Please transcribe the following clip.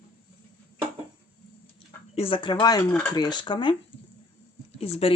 І закриваємо кришками і зберігаємо.